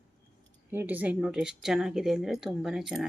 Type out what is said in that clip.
ಈ ಡಿಸೈನ್ ನೋಡಿರಿ ಎಷ್ಟು ಚೆನ್ನಾಗಿದೆ ಅಂದರೆ ತುಂಬಾ ಚೆನ್ನಾಗಿದೆ.